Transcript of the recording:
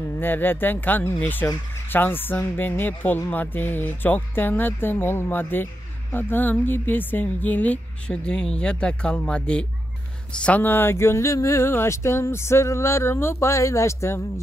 Nereden kanmışım? Şansım beni bulmadı, çok denedim olmadı. Adam gibi sevgili şu dünyada kalmadı. Sana gönlümü açtım, sırlarımı paylaştım.